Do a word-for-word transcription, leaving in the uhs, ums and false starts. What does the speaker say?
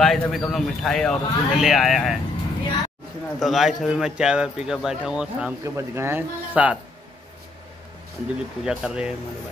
Guys अभी तो हम लोग मिठाई और रसगुल्ले ले आया है। तो गाइस अभी मैं चाय वाय पी कर बैठा हूँ, शाम के बज गए हैं सात। अंजलि पूजा कर रहे हैं हमारे भाई।